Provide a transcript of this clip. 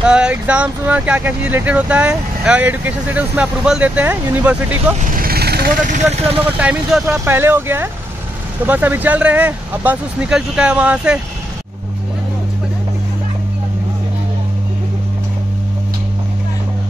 Exams में क्या क्या चीज़ रिलेटेड होता है एजुकेशन से रिलेटेड, उसमें अप्रूवल देते हैं यूनिवर्सिटी को। तो वो सब चीज़ और हम लोग का टाइमिंग जो है थोड़ा पहले हो गया है, तो बस अभी चल रहे हैं। अब बस उस निकल चुका है वहाँ से।